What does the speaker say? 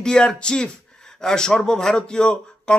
ইন্ডিয়ার চিফ সর্বভারতীয়।